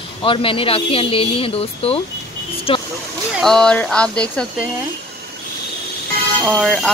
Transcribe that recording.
और मैंने राखियाँ ले ली हैं दोस्तों। और आप देख सकते हैं। और।